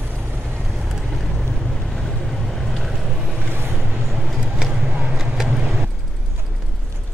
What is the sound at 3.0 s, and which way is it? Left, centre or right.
Vehicle, centre.